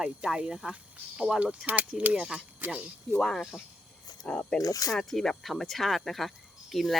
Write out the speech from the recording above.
ส่ใจนะคะ เพราะว่ารสชาติที่นี่อะค่ะ อย่างที่ว่าค่ะ เป็นรสชาติที่แบบธรรมชาตินะคะ กินแล้ว